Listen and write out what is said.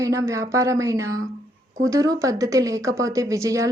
వ్యాపారమైనా కుదురు పద్ధతి లేకపోతే విజయాలు.